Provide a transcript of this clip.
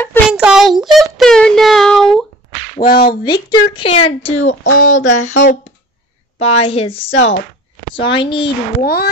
I think I'll live there now. Well, Victor can't do all the help by himself, so I need one.